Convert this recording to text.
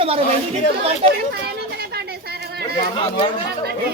మరి ఎందుకు?